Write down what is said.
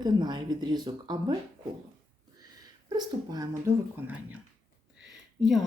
Перетинає відрізок АБ коло. Приступаємо до виконання. Я